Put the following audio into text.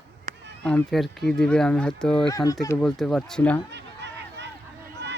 Umpire কি দিবে আমি হয়তো এখান থেকে বলতে পারছি না।